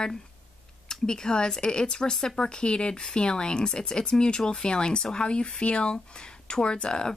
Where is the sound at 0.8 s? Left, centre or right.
Centre.